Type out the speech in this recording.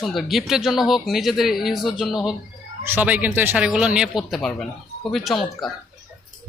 সুন্দর, গিফটের জন্য হোক, নিজেদের ইউজের জন্য হোক, সবাই কিন্তু এই শাড়িগুলো নিয়ে পরতে পারবেন। খুবই চমৎকার।